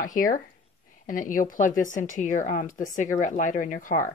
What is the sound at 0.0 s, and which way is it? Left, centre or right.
Speech, left.